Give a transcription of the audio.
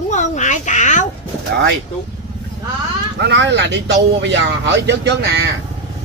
Đúng không ngoại cạo? Rồi. Đó. Nó nói là đi tu bây giờ hỏi trước trước nè.